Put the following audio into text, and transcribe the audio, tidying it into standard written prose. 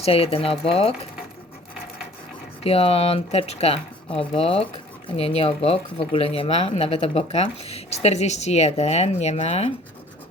1 obok. Piąteczka obok. Nie, nie obok, w ogóle nie ma, nawet oboka. 41 nie ma.